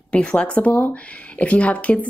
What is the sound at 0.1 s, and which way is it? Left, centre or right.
Speech, centre.